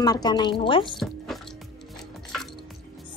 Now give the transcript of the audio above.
Marca Nine West.